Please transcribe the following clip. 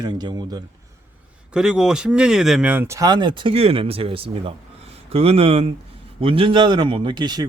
경우들, 그리고 10년이 되면 차 안에 특유의 냄새가 있습니다. 그거는 운전자들은 못 느끼시고.